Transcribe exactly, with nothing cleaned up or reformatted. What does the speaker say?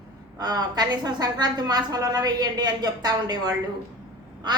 కనీసం సంక్రాంతి మాసంలోనే వెయ్యండి అని చెప్తూ ఉండేవాళ్ళు.